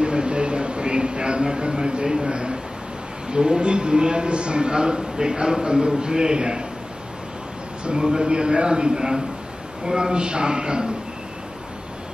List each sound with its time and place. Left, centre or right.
0.0 s a sound: right
3.3 s a man's voice: right
7.8 s a man's voice: right